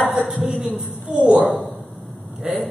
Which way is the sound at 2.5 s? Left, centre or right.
Right.